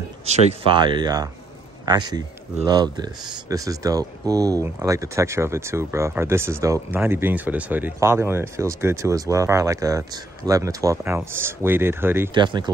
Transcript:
Straight fire, y'all. I actually love this. This is dope. Ooh, I like the texture of it too, bro. Or this is dope. 90 beans for this hoodie. Quality on it feels good too as well. Probably like a 11 to 12 ounce weighted hoodie. Definitely could.